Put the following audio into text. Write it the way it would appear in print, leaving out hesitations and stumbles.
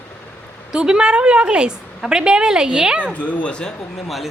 તું બી મારો વ્લોગ લઈશ, આપણે બે બે લઈએ. જોયું હશે કોકને માલિશ.